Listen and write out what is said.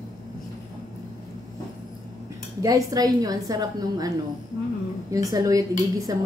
Guys, try nyo. Ang sarap nung ano. Yung saluyot, igigisa mo.